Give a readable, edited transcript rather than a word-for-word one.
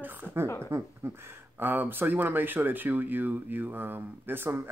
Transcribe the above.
So you want to make sure that you there's some.